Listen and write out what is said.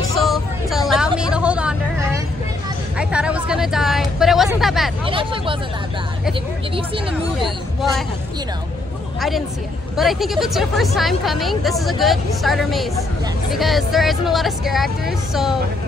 So to allow me to hold on to her. I thought I was gonna die, but it wasn't that bad. It actually wasn't that bad. If you've seen the movie, well, I have. You know. I didn't see it. But I think if it's your first time coming, this is a good starter maze. Yes. Because there isn't a lot of scare actors, so.